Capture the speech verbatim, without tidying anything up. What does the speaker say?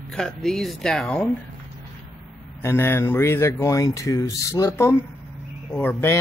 Cut these down, and then we're either going to slip them or band.